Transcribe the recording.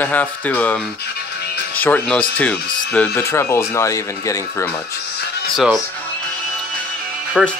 Have to shorten those tubes. The treble's not even getting through much. So first